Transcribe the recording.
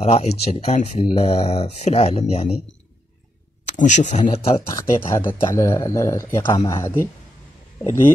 رائج الآن في العالم يعني. ونشوف هنا التخطيط هذا تاع الإقامة هذه.